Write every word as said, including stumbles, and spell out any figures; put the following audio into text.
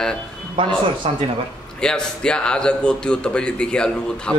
Baneshwar Shantinagar. Yes, त्यहाँ आजको त्यो तपाईँले देखिहाल्नुभयो, थाहा।